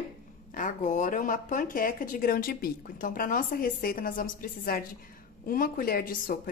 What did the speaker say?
Agora, uma panqueca de grão de bico. Então, para nossa receita, nós vamos precisar de uma colher de sopa.